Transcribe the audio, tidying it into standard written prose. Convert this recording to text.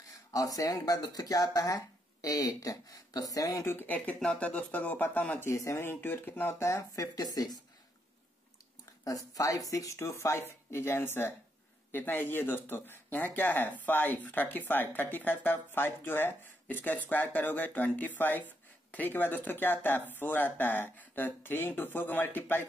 और 7 के बाद दोस्तों क्या आता है 8। तो 7 इंटू 8 कितना होता है दोस्तों, वो पता होना चाहिए। 7 इंटू 8 कितना होता है 56। 5625 is answer. इतना इजी है दोस्तों। यहाँ क्या है 5 35, 35 का 5 जो है इसका स्क्वायर करोगे 25। 3 के बाद दोस्तों क्या आता है 4 आता है, तो 3 इंटू 4 को मल्टीप्लाई।